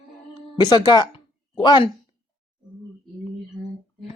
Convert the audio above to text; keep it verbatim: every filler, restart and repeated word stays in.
Bisag ka kuan.